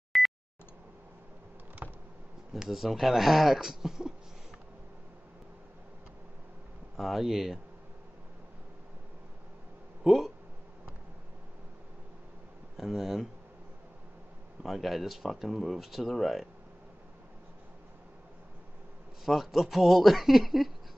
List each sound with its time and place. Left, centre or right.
0.1 s beep: centre
1.8 s a sound: right
2.5 s speech: centre
7.0 s speech: centre
10.0 s speech: centre
12.7 s speech: centre
14.6 s speech: centre
19.2 s speech: centre